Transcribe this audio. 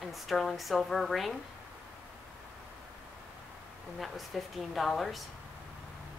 And sterling silver ring. And that was $15.